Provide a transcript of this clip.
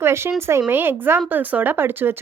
கொஷின்ஸையுமே எக்ஸாம்பிள்ஸோட படித்து வச்சு.